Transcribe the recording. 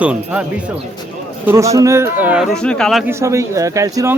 হ্যাঁ, বিছন। তো রসুনের কালার কি সব এই ক্যালসি রং?